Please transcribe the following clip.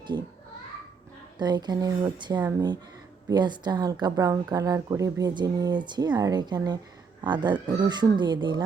কি। তো এখানে হচ্ছে আমি পেঁয়াজটা হালকা ব্রাউন কালার করে ভেজে নিয়েছি, আর এখানে আদা রসুন দিয়ে দিলাম।